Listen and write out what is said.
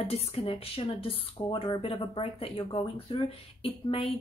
disconnection, a discord, or a bit of a break that you're going through, it may